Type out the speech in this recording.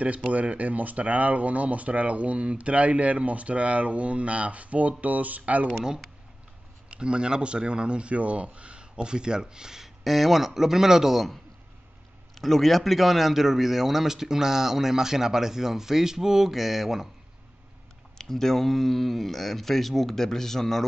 E3 poder mostrar algo, ¿no? Mostrar algún tráiler, mostrar algunas fotos, algo, ¿no? Y mañana pues sería un anuncio oficial. Bueno, lo primero de todo, lo que ya explicaba en el anterior vídeo, una imagen ha aparecido en Facebook, bueno, en Facebook de PlayStation.